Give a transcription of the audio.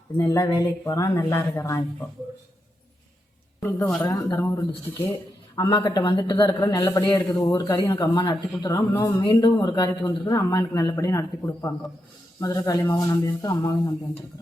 நல்லா வேலைக்கு போகிறான், நல்லா இருக்கிறான். இப்போ இருந்து வரேன், தருமபுரி டிஸ்ட்ரிக்கு. அம்மா கிட்ட வந்துட்டு தான் இருக்கிறேன். நல்லபடியாக இருக்குது. ஒவ்வொரு காரியம் எனக்கு அம்மா நடத்தி கொடுத்துறாங்க. இன்னும் மீண்டும் ஒரு காரியத்துக்கு வந்திருக்கிறேன். அம்மா எனக்கு நல்லபடியாக நடத்தி கொடுப்பாங்க. மதுரை காளியம்மாவும் நம்பி இருக்கேன், அம்மாவையும் நம்பி வந்திருக்கிறேன்.